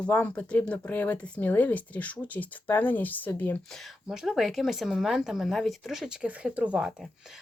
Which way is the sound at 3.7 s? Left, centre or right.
Centre.